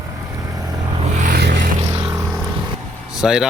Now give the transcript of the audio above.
Sairam.